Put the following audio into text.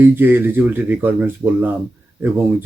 এই যে eligibility requirements বললাম এবং